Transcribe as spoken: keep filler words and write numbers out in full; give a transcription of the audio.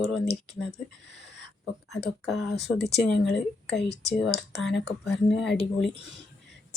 വന്നിരിക്കുന്നത്. അപ്പോൾ അതൊക്കെ ആസ്വദിച്ച് ഞങ്ങൾ കഴിച്ച് വർത്താനമൊക്കെ പറഞ്ഞ് അടിപൊളി.